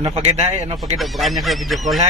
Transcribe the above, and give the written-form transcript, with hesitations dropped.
Ano pa gid, hay? Ano pa gid obraan niya sa video call, hay?